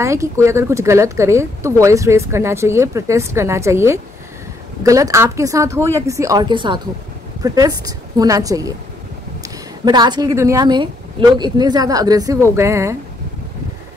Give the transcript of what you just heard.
है कि कोई अगर कुछ गलत करे तो वॉइस रेज करना चाहिए, प्रोटेस्ट करना चाहिए। गलत आपके साथ हो या किसी और के साथ हो, प्रोटेस्ट होना चाहिए। बट आजकल की दुनिया में लोग इतने ज़्यादा अग्रेसिव हो गए हैं।